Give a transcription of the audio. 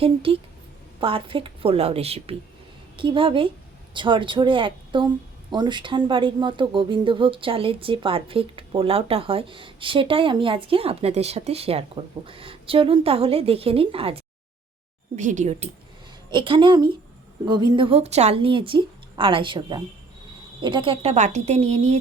Authentic perfect pulao recipe. কিভাবে ঝরঝরে একদম অনুষ্ঠান বাড়ির মতো গোবিন্দভোগ চালের যে পারফেক্ট পোলাওটা হয়, সেটাই আমি আজকে আপনাদের সাথে শেয়ার করব। চলুন তাহলে দেখে নিন আজ ভিডিওটি। এখানে আমি গোবিন্দভোগ চাল নিয়েছি 250 গ্রাম। এটাকে একটা বাটিতে নিয়ে।